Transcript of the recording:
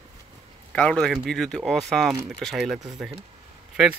কালোটা দেখেন, ভিডিওতে অসাম একটা শাড়ি লাগতেছে দেখেন ফ্রেন্ডস।